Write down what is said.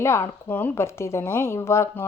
ಆಡ್ಕೊಂಡು ಬರ್ತಿದ್ದಾನೆ ಇವಾಗ.